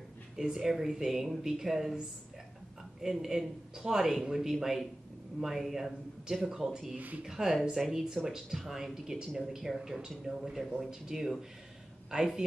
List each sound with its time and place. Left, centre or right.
0.4 s speech: centre
3.0 s speech: centre
7.0 s speech: right
7.2 s speech: centre